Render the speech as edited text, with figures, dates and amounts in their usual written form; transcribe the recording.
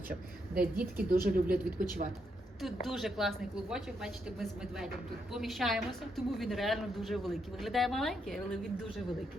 Де дітки дуже люблять відпочивати. Тут дуже класний клубочок, бачите, ми з медведем тут поміщаємося, тому він реально дуже великий. Виглядає маленький, але він дуже великий.